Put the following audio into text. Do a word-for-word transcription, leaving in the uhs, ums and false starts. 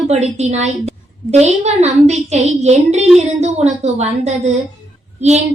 படுத்தினாய்? தெய்வ நம்பிக்கை என்றிலிருந்து உனக்கு வந்தது? என்.